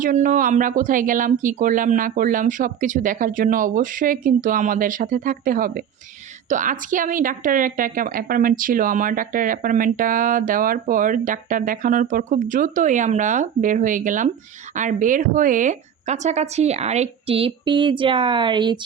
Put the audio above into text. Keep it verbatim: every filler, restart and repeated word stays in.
জন্য আমরা কোথায় গেলাম, কি করলাম না করলাম সব কিছু দেখার জন্য অবশ্যই কিন্তু আমাদের সাথে থাকতে হবে। তো আজকে আমি ডাক্তারের একটা অ্যাপয়েন্টমেন্ট ছিল আমার। ডাক্তারের অ্যাপয়েন্টমেন্টটা দেওয়ার পর, ডাক্তার দেখানোর পর খুব দ্রুতই আমরা বের হয়ে গেলাম। আর বের হয়ে কাছাকাছি আরেকটি পিজার।